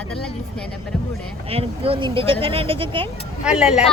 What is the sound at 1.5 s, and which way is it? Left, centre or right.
Speech, centre.